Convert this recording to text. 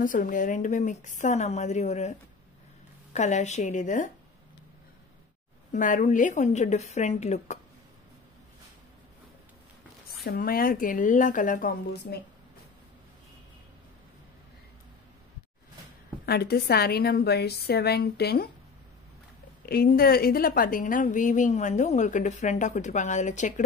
சொல்ல முடியாது, ரெண்டுமே மிக்ஸ் ஆன மாதிரி ஒரு கலர் ஷேட் இது. மெரூன்லேயே கொஞ்சம் டிஃப்ரெண்ட் லுக், செம்மையாக இருக்குது எல்லா கலர் காம்போஸுமே. அடுத்து சாரீ நம்பர் 17. இந்த இதில் பார்த்தீங்கன்னா வீவிங் வந்து உங்களுக்கு டிஃப்ரெண்ட்டாக கொடுத்துருப்பாங்க. அதில் செக்குடு.